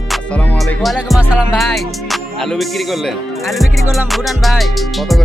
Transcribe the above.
আসসালামু আলাইকুম। ওয়ালাইকুম আসসালাম ভাই। আলু বিক্রি করলেন? আলু বিক্রি করলাম ভুটান ভাই। কত করে?